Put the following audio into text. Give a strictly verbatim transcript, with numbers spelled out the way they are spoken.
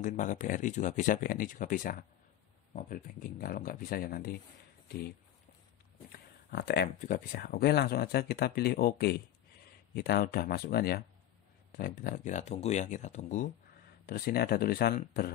Mungkin pakai B R I juga bisa, B N I juga bisa, mobile banking. Kalau nggak bisa ya nanti di A T M juga bisa. Oke, langsung aja kita pilih oke. Kita udah masukkan ya. Kita, kita tunggu ya, kita tunggu. Terus ini ada tulisan ber